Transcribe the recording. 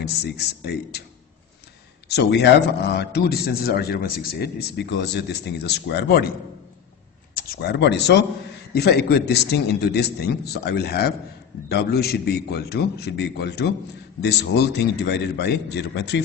0.68. So we have two distances are 0.68. It's because this thing is a square body. Square body. So if I equate this thing into this thing, so I will have W should be equal to this whole thing divided by 0.35.